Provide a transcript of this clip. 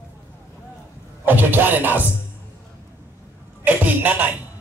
Ɔtwentwɛn ne nan ase. Ɛdi nnanan.